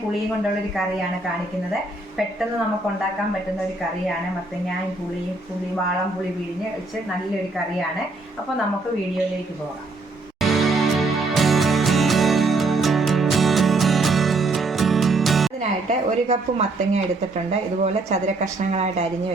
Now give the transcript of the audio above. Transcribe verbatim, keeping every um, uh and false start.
പുളിയും കൊണ്ടുള്ളൊരു കറിയാണ് കാണിക്കുന്നത്. പെട്ടെന്ന് നമുക്ക് ഉണ്ടാക്കാൻ പറ്റുന്ന ഒരു കറിയാണ്. മത്തങ്ങായും പുളിയും പുളി വാളം പുളി പിഴിഞ്ഞ് വെച്ച് നല്ലൊരു കറിയാണ്. അപ്പോൾ നമുക്ക് വീഡിയോയിലേക്ക് പോകാം. അതിനായിട്ട് ഒരു കപ്പ് മത്തങ്ങ എടുത്തിട്ടുണ്ട്. ഇതുപോലെ ചതുര കഷ്ണങ്ങളായിട്ട് അരിഞ്ഞ്.